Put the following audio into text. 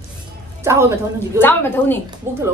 ꯆꯥꯕ ꯃꯊꯧꯅꯤ ꯍꯧꯖꯤꯛ꯫ ꯆꯥꯕ ꯃꯊꯧꯅꯤ꯫ ꯄꯨꯛ ꯊꯜꯂꯣ꯫